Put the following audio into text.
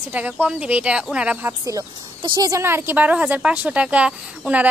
টাকা কম দিবে, এটা ওনারা ভাবছিল। তো সেই জন্য আর কি 12,500 টাকা ওনারা।